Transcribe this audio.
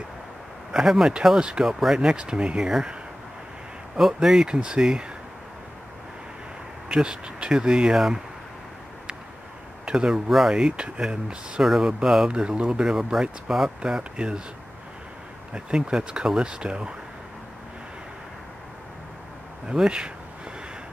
I have my telescope right next to me here. Oh, there you can see just to the right and sort of above, there's a little bit of a bright spot. That is, I think that's Callisto. I wish.